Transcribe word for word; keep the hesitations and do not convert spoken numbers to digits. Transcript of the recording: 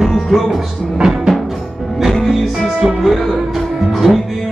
Move close to me. Maybe it's just the weather creeping.